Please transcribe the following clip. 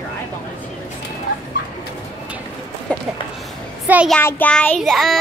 So yeah, guys,